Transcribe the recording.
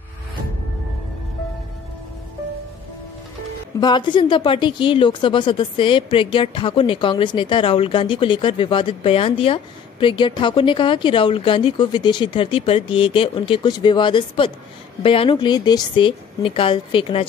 Bharatiya Janata party की लोकसभा सदस्य प्रज्ञा ठाकुर ने कांग्रेस नेता राहुल गांधी को लेकर विवादित बयान दिया। प्रज्ञा ठाकुर ने कहा कि राहुल गांधी को विदेशी धरती पर दिए गए उनके कुछ विवादास्पद बयानों के लिए देश से निकाल फेंकना।